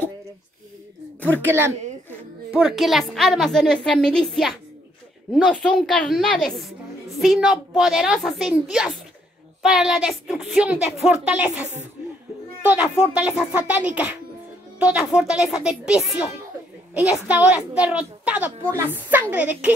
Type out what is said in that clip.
Porque las armas de nuestra milicia no son carnales, sino poderosas en Dios para la destrucción de fortalezas. Toda fortaleza satánica, toda fortaleza de vicio, en esta hora es derrotado por la sangre de Cristo.